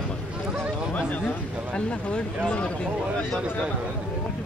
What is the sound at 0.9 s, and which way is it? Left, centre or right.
Speech, left.